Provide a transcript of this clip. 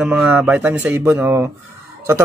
Ng mga vitamins sa ibon o sa.